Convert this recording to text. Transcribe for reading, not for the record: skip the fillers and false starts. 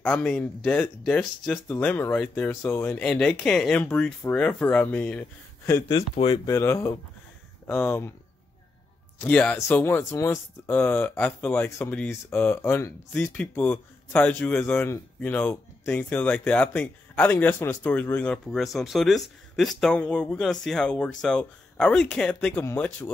I mean, that's just the limit right there. So and they can't inbreed forever. I mean, at this point, but yeah. So once I feel like some of these people Taiju has you know, things like that. I think that's when the story is really gonna progress on. So this Stone War, we're gonna see how it works out. I really can't think of much.